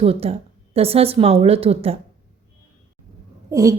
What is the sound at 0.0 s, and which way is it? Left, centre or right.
A woman's voice, right.